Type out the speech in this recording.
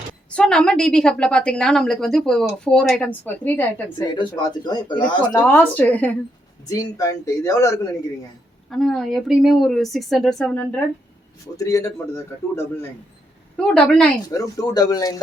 So நம்ம DP ஹப்ல பார்த்தீங்கன்னா நம்மளுக்கு வந்து இப்போ four items, three items. Three items பார்த்துட்டோம். இப்போ last. Last. Jean pant. இது எவ்வளோ இருக்குன்னு நினைக்கிறீங்க? ஆனால் எப்படியுமே ஒரு 600, 700. 300 மட்டும் தான். 299. 299. வெறும் 299.